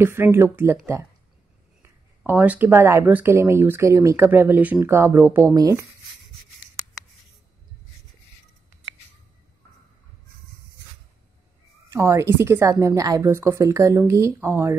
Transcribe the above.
Different look लगता है। और उसके बाद आईब्रोज के लिए मैं यूज़ कर रही हूँ मेकअप रेवोल्यूशन का ब्रो पोमेड। और इसी के साथ मैं अपने आईब्रोज को फिल कर लूँगी। और